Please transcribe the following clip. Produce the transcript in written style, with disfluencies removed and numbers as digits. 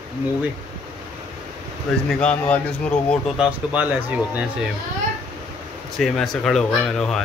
Movie Rajinikanth वाली, उसमें robot होता है, उसके बाल ऐसे ही होते हैं, सेम सेम ऐसे खड़े हो गए मेरे बाल।